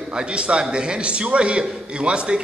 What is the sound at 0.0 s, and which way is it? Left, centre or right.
A man's voice, centre.